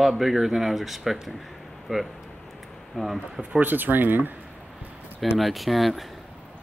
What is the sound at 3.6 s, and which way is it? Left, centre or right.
Speech, right.